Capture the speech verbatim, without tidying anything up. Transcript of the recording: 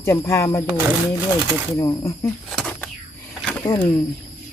จะพามาดูอันนี้ด้วยจ้ะพี่น้อง ต้น